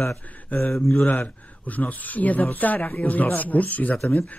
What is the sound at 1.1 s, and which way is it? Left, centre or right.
Speech, left.